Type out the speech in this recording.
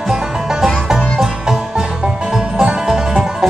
(no speech)